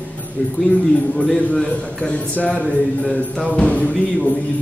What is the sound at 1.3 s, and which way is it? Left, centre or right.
Speech, centre.